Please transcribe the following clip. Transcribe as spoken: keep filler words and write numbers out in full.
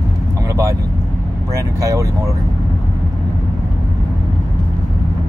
I'm gonna buy a new, brand new Coyote motor.